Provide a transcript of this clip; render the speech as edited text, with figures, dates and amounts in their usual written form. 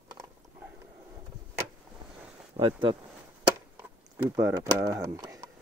Laittaa kypärä päähän.